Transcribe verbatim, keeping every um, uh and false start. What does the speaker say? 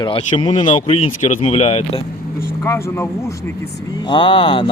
А чому не на українській розмовляєте? Ти ж кажу, навушники свіжі. А,